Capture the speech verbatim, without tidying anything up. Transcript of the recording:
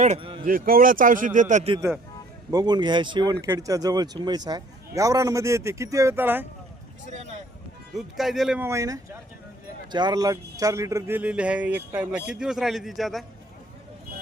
जे कवळाचं औषध देतात तिथं बघून घ्या. शिवणखेडच्या जवळची म्हैस आहे, गावरानमध्ये येते. किती वेळ आहे? दूध काय दिले मामाईने? चार लाख चार लिटर दिलेली आहे एक टाइमला. किती दिवस राहिले तिचे आता?